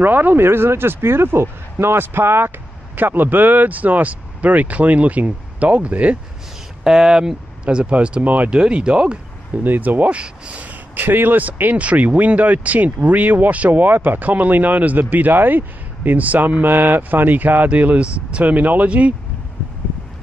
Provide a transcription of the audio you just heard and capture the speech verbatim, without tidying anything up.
Rydalmere, isn't it just beautiful? Nice park, couple of birds, nice, very clean looking dog there, um, as opposed to my dirty dog who needs a wash. Keyless entry, window tint, rear washer wiper, commonly known as the bidet in some uh, funny car dealers' terminology.